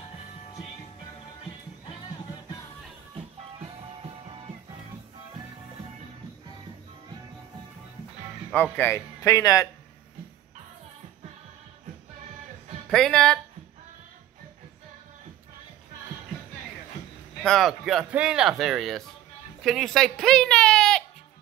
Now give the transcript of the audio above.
Okay, Peanut. Peanut. Oh, God. Peanut. There he is. Can you say peanut?